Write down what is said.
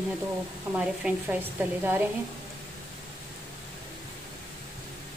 हैं तो हमारे फ्रेंच फ्राइज़ तले जा रहे हैं।